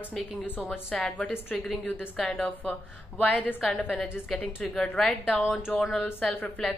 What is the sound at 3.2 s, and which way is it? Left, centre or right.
Speech, left.